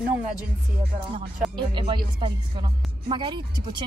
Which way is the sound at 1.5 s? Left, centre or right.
Centre.